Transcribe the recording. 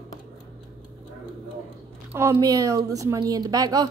Oh man, all this money in the bag. Oh.